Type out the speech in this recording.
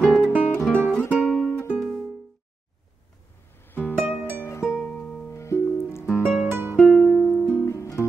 (no speech)